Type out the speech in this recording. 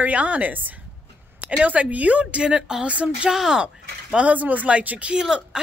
Very honest. And it was like, you did an awesome job. My husband was like, Jaquilla, I